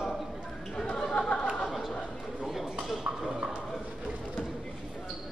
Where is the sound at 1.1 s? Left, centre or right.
Left.